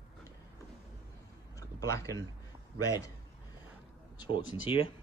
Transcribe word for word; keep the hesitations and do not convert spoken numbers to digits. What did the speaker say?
It's got the black and red sports interior.